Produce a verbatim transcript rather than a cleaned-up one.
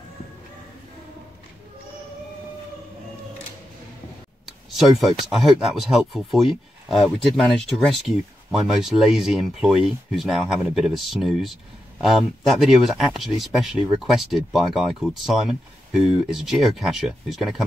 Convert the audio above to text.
So folks, I hope that was helpful for you. Uh, we did manage to rescue my most lazy employee, who's now having a bit of a snooze. Um, that video was actually specially requested by a guy called Simon, who is a geocacher, who's gonna come